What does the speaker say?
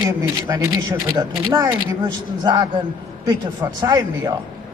mich, meine Bischöfe das tun. Nein, die müssten sagen, bitte verzeih mir.